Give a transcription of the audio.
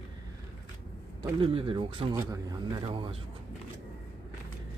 딸내미들이 옥상 가더니 안 내려와가지고.